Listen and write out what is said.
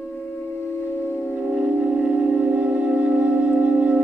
(no speech)